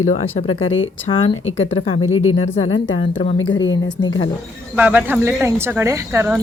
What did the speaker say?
अशा प्रकारे छान एकत्र फॅमिली डिनर झाला आणि त्यानंतर मग आम्ही घरी येण्यास निघालो. बाबा थांबले त्यांच्याकडे, कारण.